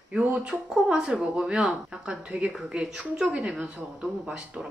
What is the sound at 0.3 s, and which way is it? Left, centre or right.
A woman's voice, centre.